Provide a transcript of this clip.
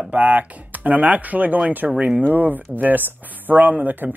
Back. And I'm actually going to remove this from the computer.